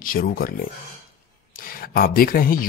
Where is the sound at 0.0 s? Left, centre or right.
Left.